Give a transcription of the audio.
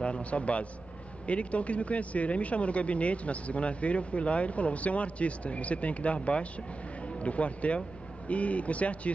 A nossa base. Ele então quis me conhecer, aí me chamou no gabinete nessa segunda-feira, eu fui lá e ele falou: você é um artista, você tem que dar baixa do quartel e você é artista.